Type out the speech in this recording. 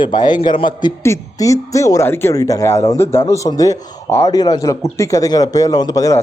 பயங்கரமாக திட்டி தீர்த்து ஒரு அறிக்கை வெளியிட்டாங்க. அதில் வந்து தனுஷ் வந்து ஆடியோ லான்ச்சில் குட்டி கதைங்கிற பேரில் வந்து பார்த்தீங்கன்னா.